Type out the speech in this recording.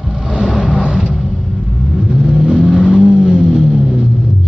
(no speech)